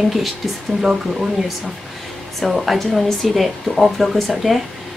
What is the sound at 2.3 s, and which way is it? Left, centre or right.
A woman's voice, centre.